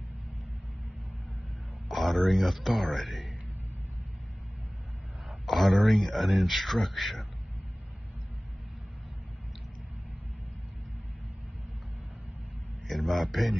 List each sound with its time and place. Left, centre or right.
1.9 s speech: centre
5.5 s speech: centre
12.8 s a man's voice: centre